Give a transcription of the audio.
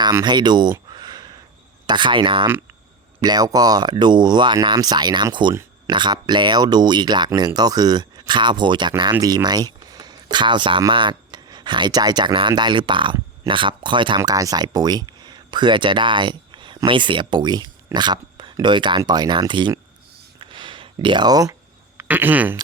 ำให้ดู ตะไคร่น้ำ แล้วก็ดูว่าน้ำใสน้ำขุ่นนะครับ แล้วดูอีกหลักหนึ่งก็คือข้าวโผล่จากน้ำดีไหม ข้าวสามารถหายใจจากน้ำได้หรือเปล่านะครับ ค่อยทำการใส่ปุ๋ย เพื่อจะได้ไม่เสียปุ๋ยนะครับ โดยการปล่อยน้ำทิ้ง เดี๋ยว